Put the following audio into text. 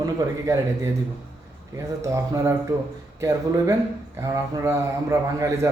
মনে করে কি গাড়িটা দিয়ে দিব, ঠিক আছে। তো আপনারা একটু কেয়ারফুল হইবেন, কারণ আমরা বাঙালি যারা।